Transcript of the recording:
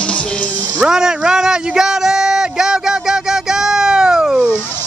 Run it, run it, you got it! Go, go, go, go, go!